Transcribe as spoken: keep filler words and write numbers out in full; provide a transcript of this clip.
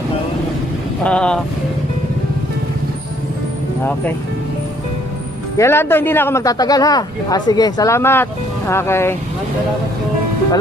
Ah. Okay. Kaya Lando, hindi na ako magtatagal ha. Ah, sige, salamat. Okay. Salamat po.